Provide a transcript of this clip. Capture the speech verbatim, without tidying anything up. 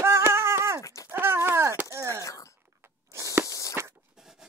Ah! Ah! Ah!